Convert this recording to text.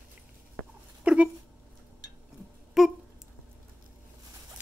Boop, boop. Boop.